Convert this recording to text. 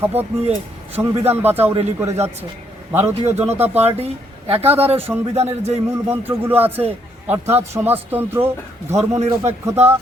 শপথ নিয়ে সংবিধান বাঁচাও র্যালি করে যাচ্ছে। ভারতীয় জনতা পার্টি একাধারে সংবিধানের যেই মূল মন্ত্রগুলো আছে, অর্থাৎ সমাজতন্ত্র, ধর্মনিরপেক্ষতা।